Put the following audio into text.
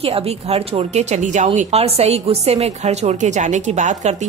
कि अभी घर छोड़ के चली जाऊंगी और सई गुस्से में घर छोड़ के जाने की बात करती।